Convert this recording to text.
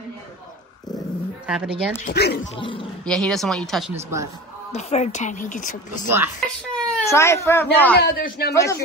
Tap it again. Yeah, he doesn't want you touching his butt. The third time he gets so pissed off. Try it for a vlog. No, there's no mushroom.